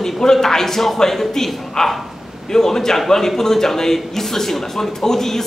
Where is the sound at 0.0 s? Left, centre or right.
Centre.